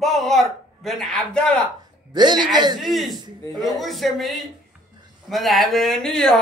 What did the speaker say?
Boqor bin Cabdalla bin Casiis lagu sameeyey madaxweynihii.